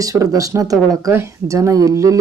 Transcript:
ದರ್ಶನ ತಗೊಳಕ ಜನ ಎಲ್ಲೆಲ್ಲಿ.